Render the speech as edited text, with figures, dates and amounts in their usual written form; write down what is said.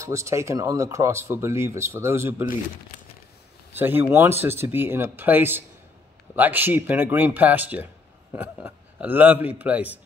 Was taken on the cross for believers, for those who believe. So he wants us to be in a place like sheep in a green pasture, a lovely place.